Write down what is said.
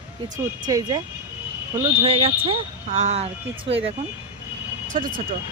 কিছু উচ্ছে এই যে হলুদ হয়ে গেছে, আর কিছু এই দেখুন ছোট ছোট।